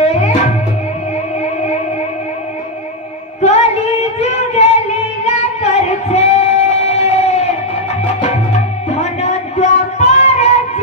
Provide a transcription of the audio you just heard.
କଲି ଯୁଗେ ଲୀଳା କରଛେ, ଧନ ଦ୍ୱାପର।